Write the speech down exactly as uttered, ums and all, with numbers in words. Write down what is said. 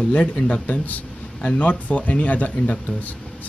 Lead inductance and not for any other inductors.